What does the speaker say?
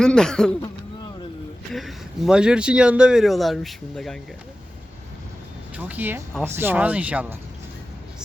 Majör için yanında veriyorlarmış bunda kanka. Çok iyi. Sıçmaz Ah abi. inşallah.